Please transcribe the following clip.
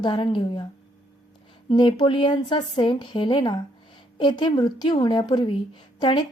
उदाहरण घेऊया. नेपोलियनचा Saint Helena येथे मृत्यू होण्यापूर्वी त्याने.